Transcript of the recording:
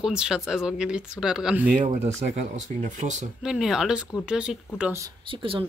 Uns, Schatz, also geh nicht zu da dran. Nee, aber das sah gerade aus wegen der Flosse. Nee, nee, alles gut. Der sieht gut aus. Sieht gesund.